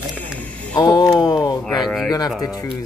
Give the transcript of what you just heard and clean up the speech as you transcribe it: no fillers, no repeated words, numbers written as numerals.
Oh, Grant, you're gonna have to choose.